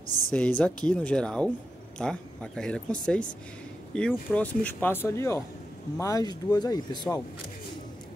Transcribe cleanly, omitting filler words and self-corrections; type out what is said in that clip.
6 aqui no geral, tá? Uma carreira com 6. E o próximo espaço ali, ó, mais duas aí, pessoal.